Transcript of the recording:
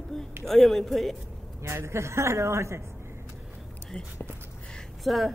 Oh, you want me to put it? Yeah, because I don't want it. So.